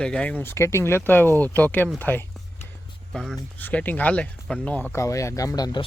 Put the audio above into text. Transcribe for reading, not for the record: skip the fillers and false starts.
કે અહીં હું સ્કેટિંગ લેતો આવ્યો તો કેમ થાય? પણ સ્કેટિંગ હાલે, પણ ન હકાવાય આ ગામડાના.